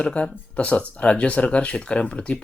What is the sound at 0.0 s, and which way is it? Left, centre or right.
Speech, left.